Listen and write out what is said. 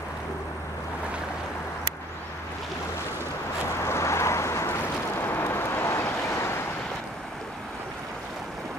(no speech)